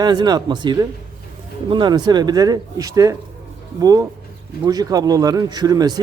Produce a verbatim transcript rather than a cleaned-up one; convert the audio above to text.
Benzine atmasıydı. Bunların sebepleri işte bu buji kabloların çürümesi.